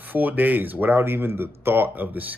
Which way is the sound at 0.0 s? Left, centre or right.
Right.